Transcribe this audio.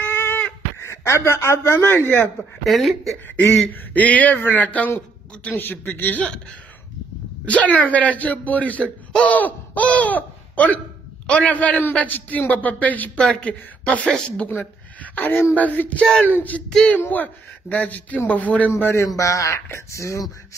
Apa manje apa. Eni, iye vinakangu kuti nishipikisha. Sanamvera che Boris. Oh, ona valemba Chitimbwa pa page pake, pa Facebook nati, alemba vichani Chitimbwa? Nda Chitimbwa volembalemba.